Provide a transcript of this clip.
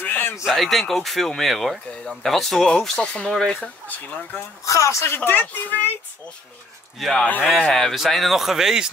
Ja, ik denk ook veel meer hoor. Oké, dan En wat is de hoofdstad van Noorwegen? Sri Lanka? Gast, als je dit niet weet! Oslo. Ja, hè, we zijn er nog geweest.